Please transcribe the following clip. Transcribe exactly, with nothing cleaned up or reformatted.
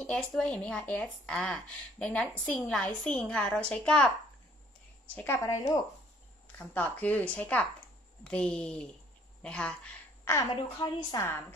S ด้วยเห็นไหมคะ S อ่าดังนั้นสิ่งหลายสิ่งค่ะ เราใช้กับ ใช้กับอะไรลูกคำตอบคือใช้กับ they นะคะอ่ามาดูข้อที่ สาม